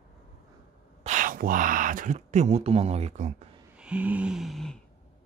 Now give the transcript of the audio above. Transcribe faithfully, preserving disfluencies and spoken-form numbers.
다, 와, 절대 못 도망가게끔.